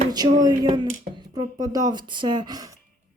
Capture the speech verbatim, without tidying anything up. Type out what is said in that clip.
Чого я не пропадав, це.